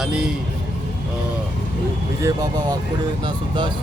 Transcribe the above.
आणि विजयबाबा वाकोडेंनासुद्धा.